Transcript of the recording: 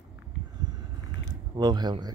Love having that.